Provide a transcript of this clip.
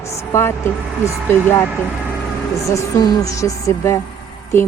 Спати і стояти, засунувши себе тим.